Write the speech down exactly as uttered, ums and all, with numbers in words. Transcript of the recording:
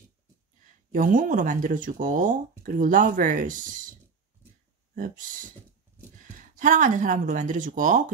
영웅으로 만들어주고, 그리고 lovers, oops, 사랑하는 사람으로 만들어주고.